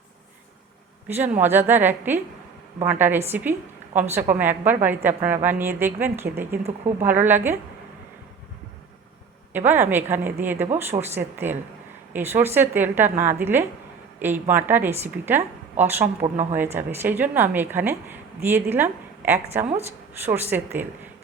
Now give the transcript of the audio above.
ভীষণ মজাদার একটি বাটা রেসিপি, কমসে কম একবার বাড়িতে আপনারা বানিয়ে দেখবেন, খেতে কিন্তু খুব ভালো লাগে। এবার আমি এখানে দিয়ে দেব সর্ষের তেল। এই সর্ষের তেলটা না দিলে এই বাটা রেসিপিটা অসম্পূর্ণ হয়ে যাবে, সেই জন্য আমি এখানে দিয়ে দিলাম 1 চামচ সর্ষের তেল।